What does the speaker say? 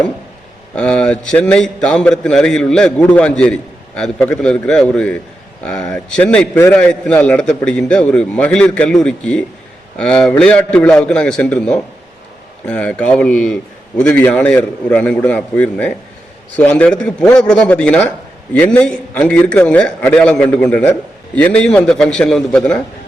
சென்னை தாம்பரத்தின் அருகில் உள்ள கூடுவாஞ்சேரி, அது பக்கத்தில் இருக்கிற ஒரு சென்னை பேராயத்தினால் நடத்தப்படுகின்ற ஒரு மகளிர் கல்லூரிக்கு விளையாட்டு விழாவுக்கு நாங்கள் சென்றிருந்தோம். காவல் உதவி ஆணையர் ஒரு அண்ணன் கூட நான் போயிருந்தேன். ஸோ அந்த இடத்துக்கு போன அப்புறம் தான் பார்த்தீங்கன்னா என்னை அங்கே இருக்கிறவங்க அடையாளம் கண்டு கொண்டனர். என்னையும் அந்த ஃபங்க்ஷனில் வந்து பார்த்தீங்கன்னா